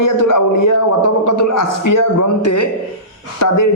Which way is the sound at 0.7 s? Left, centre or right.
Left.